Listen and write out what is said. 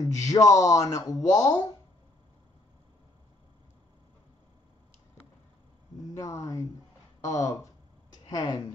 John Wall. 9 of 10.